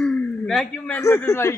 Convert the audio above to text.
मैं क्यों man versus wild?